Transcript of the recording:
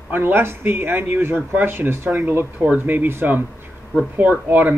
Unless the end user in question is starting to look towards maybe some report automation.